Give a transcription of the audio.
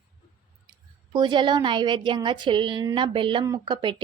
పూజలో నైవేద్యంగా చిన్న బెల్లం ముక్క పెట్టి.